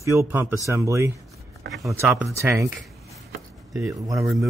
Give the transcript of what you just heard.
Fuel pump assembly on the top of the tank. You want to remove.